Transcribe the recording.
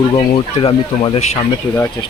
পূর্ব মুহূর্তের আমি তোমাদের সামনে তুলে ধরার চেষ্টা।